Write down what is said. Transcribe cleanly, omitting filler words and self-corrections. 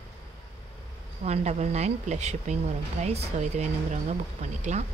199 plus shipping வரும் price. So இது வேணுங்கிறவங்க புக் பண்ணிக்கலாம்.